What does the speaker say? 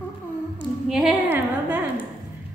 Yeah, well done.